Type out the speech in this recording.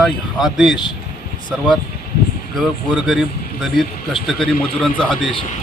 हा देश सर्वात गोरगरीब, दलित, कष्टकरी मजुरांचा हा देश.